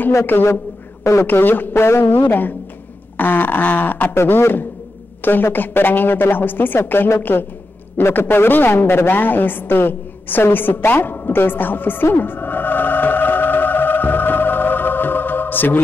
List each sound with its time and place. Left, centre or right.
0.3 s a woman's voice: left
1.7 s a woman's voice: left
4.1 s a woman's voice: left
10.9 s music: left